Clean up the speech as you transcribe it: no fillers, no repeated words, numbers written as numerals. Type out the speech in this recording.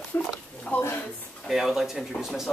Okay, I would like to introduce myself.